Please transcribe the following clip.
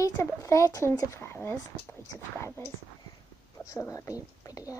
13 subscribers, 3 subscribers. So that'll be video.